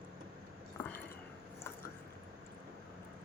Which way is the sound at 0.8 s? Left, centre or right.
Centre.